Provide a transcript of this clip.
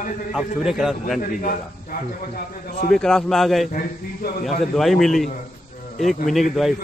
आप सुबह class attend कीजिएगा। सुबह क्लास में आ गए, यहाँ से दवाई मिली, एक महीने की दवाई।